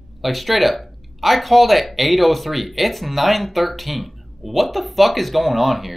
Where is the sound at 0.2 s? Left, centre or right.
Centre.